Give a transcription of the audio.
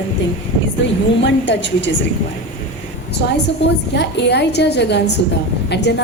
Thing is the human touch which is required. So I suppose ह्या एआयच्या जगान सुद्दां आनी जेन्ना.